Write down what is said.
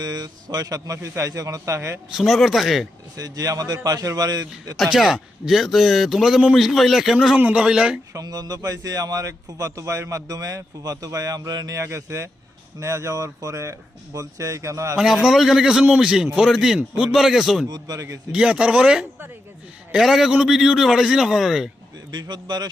6-7 মাস হয়েছে আইসে, এখনো থাকে। সোনারগড় থাকে। সে যে আমাদের পাশের বাড়ি। আচ্ছা, যে তোমরা যে ময়মনসিংহ পাইলা, কেমনে সন্ধানটা পাইলা? সঙ্গন্ধ পাইছি আমার এক ফুফাতো ভাইয়ের মাধ্যমে। ফুফাতো ভাই আমরা নিয়ে গেছে, নিয়ে যাওয়ার পরে বলছে কেন। মানে আপনারা ওইখানে গেছেন ময়মনসিংহ পরের দিন বুধবারে গেছেন? বুধবারে গেছি। গিয়া তারপরে এর আগে কোনো ভিডিও টিডিও পাঠাইছেন আপনারা? বৃহস্পতিবারে।